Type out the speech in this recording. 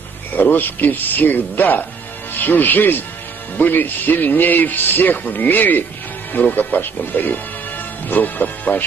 Русские всегда, всю жизнь были сильнее всех в мире в рукопашном бою. В рукопашном.